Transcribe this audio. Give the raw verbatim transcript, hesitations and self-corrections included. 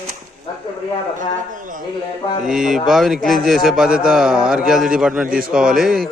ఈ బావిని క్లీన్ చేసే బాధ్యత ఆర్కియాలజీ డిపార్ట్మెంట్ తీసుకోవాలి.